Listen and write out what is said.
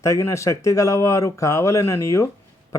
తగిన శక్తి గలవారు కావలెననియు.